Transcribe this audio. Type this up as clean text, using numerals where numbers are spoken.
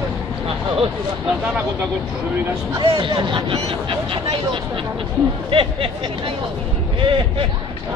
Dana kontako txuzu. Ez, baina, hoxe nahi dut. Hoxe nahi dut.